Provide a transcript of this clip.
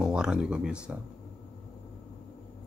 Warna juga bisa.